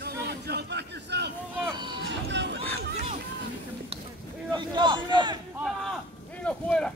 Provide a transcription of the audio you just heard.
Enoch,